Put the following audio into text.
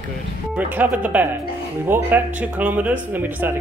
Good. Recovered the bag. We walked back 2 kilometres and then we decided